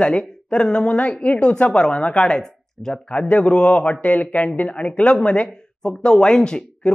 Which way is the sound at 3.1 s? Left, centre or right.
Left.